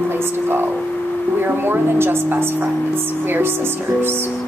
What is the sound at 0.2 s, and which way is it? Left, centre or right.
Speech, right.